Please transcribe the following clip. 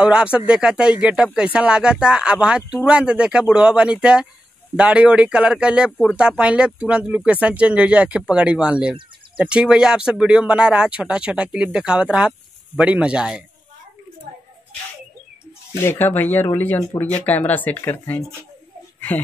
और आप सब देखा था गेटअप कैसा लागत है। अब हाँ तुरंत देखा बुढ़वा बनी थे, दाढ़ी ओढ़ी कलर कर ले, कुर्ता पहन ले, तुरंत लोकेशन चेंज हो जाए, पगड़ी बांध ले। तो ठीक भैया, आप सब वीडियो में बना रहा, छोटा छोटा क्लिप दिखावत रहा, बड़ी मजा आए। देखा भैया रोली जौनपुरिया कैमरा सेट करते हैं।